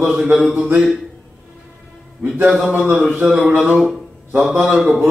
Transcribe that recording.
సంతోషం కలుగుతుంది. విద్యా సంబంధమైన విషయాల్లో కూడాను సంతానం యొక్క.